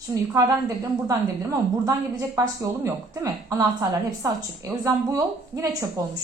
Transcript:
Şimdi yukarıdan gidebilirim, buradan gidebilirim ama buradan gidebilecek başka yolum yok, değil mi? Anahtarlar hepsi açık. O yüzden bu yol yine çöp olmuş.